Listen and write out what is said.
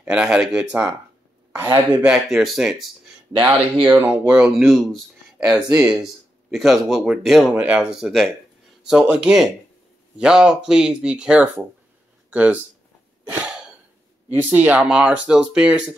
And I had a good time. I haven't been back there since. Now to hear it on world news as is because of what we're dealing with as of today. So again, y'all please be careful, because you see I'm still experiencing.